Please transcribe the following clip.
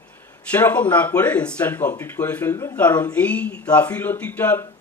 সেরকম না করে ইনস্ট্যান্ট কমপ্লিট করে ফেলবেন, কারণ এই গাফিলতিটার